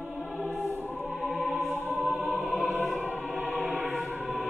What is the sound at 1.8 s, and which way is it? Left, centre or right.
Music, right.